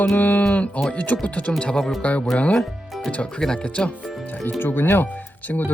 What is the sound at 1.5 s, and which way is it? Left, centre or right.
Speech, left.